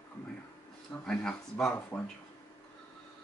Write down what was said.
Guck mal her. Ein Herz. Wahre Freundschaft.